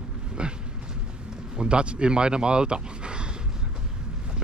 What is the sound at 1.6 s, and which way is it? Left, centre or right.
Speech, right.